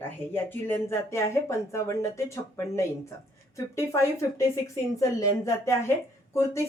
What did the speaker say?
आहे. याची लेंथ जाते आहे 55 ते 56 inch, 55-56 inch length जाते आहे. कुर्ती.